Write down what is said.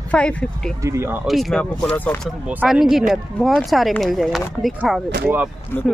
550। जी हाँ, और इसमें आपको कलर्स ऑप्शन बहुत सारे अनगिनत बहुत सारे मिल जाएंगे, दिखा देते वो आप।